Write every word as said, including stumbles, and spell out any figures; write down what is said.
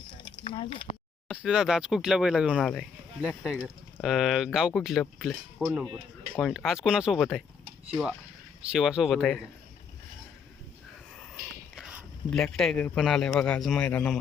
नमस्ते दादा, आज कुठल्या बैला घेऊन आलाय? Black tiger. अं, गाव कुठलं आपलं? Phone number. कोण आज कोणासोबत आहे? शिवा. शिवासोबत आहे. ब्लॅक टायगर पण आलाय बघा आज मैदानामध्ये.